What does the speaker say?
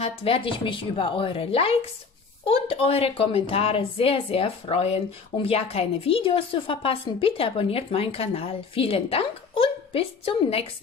Hat, werde ich mich über eure Likes und eure Kommentare sehr, sehr freuen. Um ja keine Videos zu verpassen, bitte abonniert meinen Kanal. Vielen Dank und bis zum nächsten Mal.